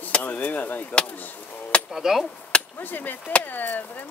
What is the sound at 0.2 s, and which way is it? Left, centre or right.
Speech, left.